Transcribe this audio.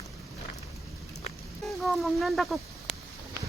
이거 먹는다고.